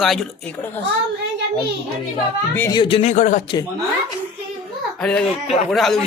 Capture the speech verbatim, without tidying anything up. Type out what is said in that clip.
গায়ে এই করে খাচ্ছে, ভিডিওর জন্যই করে খাচ্ছে। আরে দেখো, কত করে আলু।